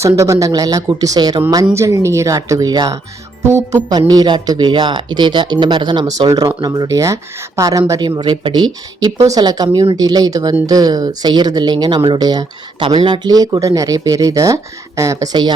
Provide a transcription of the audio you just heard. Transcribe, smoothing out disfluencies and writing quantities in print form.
சொந்த பந்தங்களெல்லாம் கூட்டி செய்கிற மஞ்சள் நீராட்டு விழா, பூப்பு பன்னீராட்டு விழா, இதே தான் இந்த மாதிரி தான் நம்ம சொல்கிறோம் நம்மளுடைய பாரம்பரிய முறைப்படி. இப்போ சில கம்யூனிட்டியில் இது வந்து செய்யறது இல்லைங்க. நம்மளுடைய தமிழ்நாட்டிலேயே கூட நிறைய பேர் இதை இப்போ செய்ய.